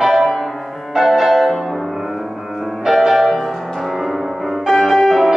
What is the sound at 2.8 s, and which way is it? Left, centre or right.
Music, centre.